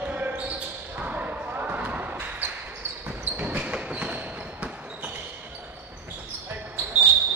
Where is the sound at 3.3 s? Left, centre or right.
Right.